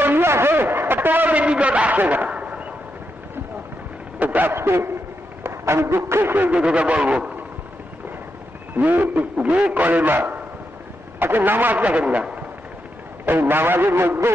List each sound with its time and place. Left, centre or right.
0.0 s a sound: right
4.2 s a man's voice: right
8.7 s a man's voice: right